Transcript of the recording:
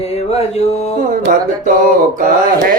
સેવજો. ભક્તો કહે.